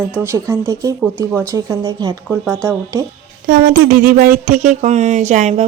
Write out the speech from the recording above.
তো সেখান থেকেই প্রতি বছর এখান থেকে ঘ্যাটকোল পাতা ওঠে। তো আমাদের দিদি বাড়ির থেকে জামাইবাবু।